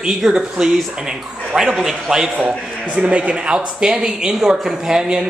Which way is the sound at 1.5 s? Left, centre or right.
Centre.